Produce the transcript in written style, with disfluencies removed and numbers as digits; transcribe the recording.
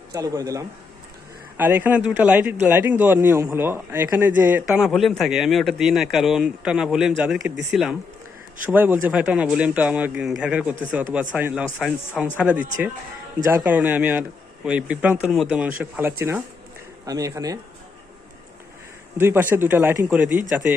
চালু করে দিলাম। আর এখানে দুইটা লাইটিং দেওয়ার নিয়ম হলো, এখানে যে টানা ভলিউম থাকে আমি ওটা দিই না, কারণ টানা ভলিউম যাদেরকে দিছিলাম সবাই বলছে ভাই টানা ভলিউমটা আমার ঘের ঘের করতেছে অথবা সাউন্ড ছাড়া দিচ্ছে, যার কারণে আমি আর ওই বিভ্রান্তর মধ্যে মানুষকে ফালাচ্ছি না। আমি এখানে দুই পাশে দুইটা লাইটিং করে দিই যাতে।